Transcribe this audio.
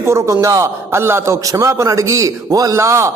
పూర్వకంగా అల్లాతో క్షమాపణ అడిగి, ఓ అల్లా,